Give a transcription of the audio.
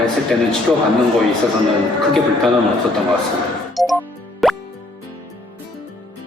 했을 때는 치료받는 거에 있어서는 크게 불편함은 없었던 것 같습니다.